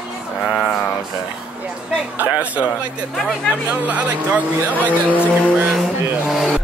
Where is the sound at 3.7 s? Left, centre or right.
Right.